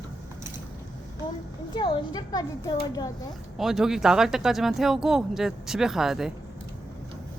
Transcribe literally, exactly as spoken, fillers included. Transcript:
어, 이제 언제까지 태워줘야 돼? 어, 저기 나갈 때까지만 태우고 이제 집에 가야 돼.